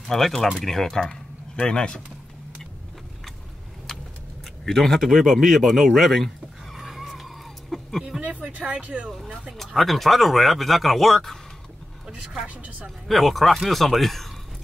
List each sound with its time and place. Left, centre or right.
0.0 s speech: centre
4.6 s speech: centre
6.8 s a sound: centre
8.2 s speech: right
9.8 s speech: centre
12.4 s speech: right
13.1 s speech: centre